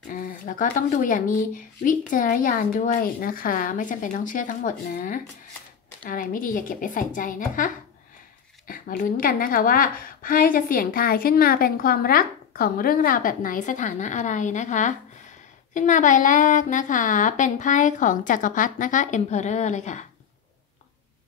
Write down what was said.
แล้วก็ต้องดูอย่างมีวิจารณญาณด้วยนะคะ ไม่จำเป็นต้องเชื่อทั้งหมดนะ อะไรไม่ดีอย่าเก็บไปใส่ใจนะคะ มาลุ้นกันนะคะว่าไพ่จะเสี่ยงทายขึ้นมาเป็นความรักของเรื่องราวแบบไหนสถานะอะไรนะคะ ขึ้นมาใบแรกนะคะ เป็นไพ่ของจักรพรรดินะคะ Emperor เลยค่ะ